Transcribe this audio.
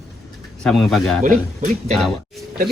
Sama dengan pagar. Boleh? Boleh? Sekejap, sekejap.